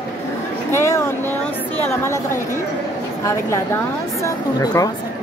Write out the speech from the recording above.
Et on est aussi à la maladrerie avec la danse, cours de danse.